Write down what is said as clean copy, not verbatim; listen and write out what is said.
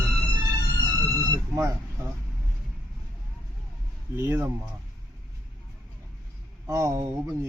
అమ్మా, లేదమ్మా, ఓపెన్.